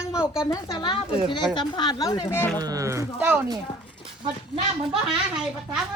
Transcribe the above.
เว้ากันทั้งศาลาผมสิได้สัมภาษณ์เราได้แม่ เจ้านี่ บัดน้ำมันบ่หาให้บัดถาม